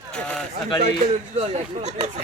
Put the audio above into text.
सकाळी.